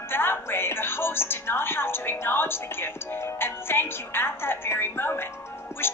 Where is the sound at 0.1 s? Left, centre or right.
Left.